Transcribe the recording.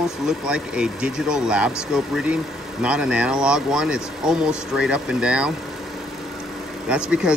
Look like a digital LabScope reading, not an analog one. It's almost straight up and down. That's because